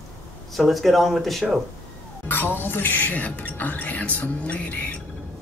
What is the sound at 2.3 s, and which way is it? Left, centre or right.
Speech, left.